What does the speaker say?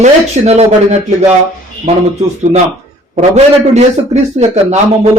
లేచి నిలబడినట్లుగా మనము చూస్తున్నాం. ప్రభు అయినటువంటి యేసుక్రీస్తు యొక్క నామములో.